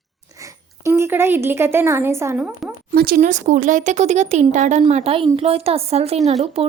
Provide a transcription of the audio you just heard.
ఇంక ఇక్కడ ఇడ్లీకి అయితే నానేసాను. మా చిన్న స్కూల్లో అయితే కొద్దిగా తింటాడనమాట, ఇంట్లో అయితే అస్సలు తినడు.